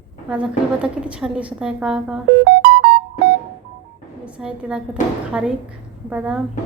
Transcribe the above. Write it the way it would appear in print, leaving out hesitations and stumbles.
माझा खलबत्ता किती छान दिसत आहे, काळा काळा. मी साहित्य दाखवत आहे: खारीक, बदाम.